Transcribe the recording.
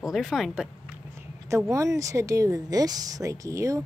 They're fine, but the ones who do this, like you,